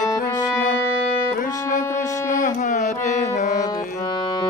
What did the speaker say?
Krishna, Krishna Krishna, Hare Hare.